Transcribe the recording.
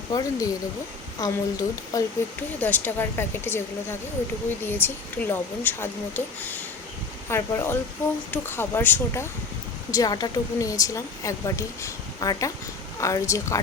তারপর দিয়ে দেবো আমুল দুধ, অল্প একটু, 10 টাকার প্যাকেটে যেগুলো থাকে ওইটুকুই দিয়েছি। একটু লবণ স্বাদ মতো। তারপর অল্প একটু খাবার সোডা, যে আটাটুকু নিয়েছিলাম এক বাটি আটা, আর যে।